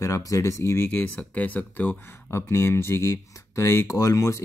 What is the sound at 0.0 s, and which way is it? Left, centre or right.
Speech, left.